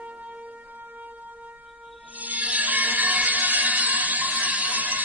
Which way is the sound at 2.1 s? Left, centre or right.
Right.